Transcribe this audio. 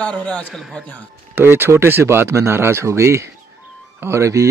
हो रहा है आजकल बहुत यहाँ। तो ये छोटे से बात में नाराज हो गई और अभी।